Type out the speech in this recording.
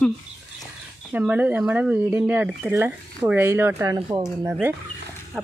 നമ്മൾ നമ്മുടെ വീടിന്റെ അടുത്തുള്ള പുഴയിലോട്ടാണ് പോകുന്നത്.